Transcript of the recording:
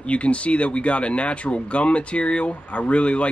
You can see that we got a natural gum material. I really like